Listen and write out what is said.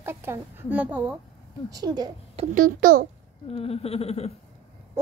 똑같잖아. 엄마 봐봐. 신기해. 둥둥 떠.